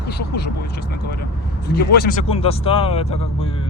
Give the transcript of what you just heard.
Что хуже будет, честно говоря. Все-таки 8 секунд до 100, это как бы.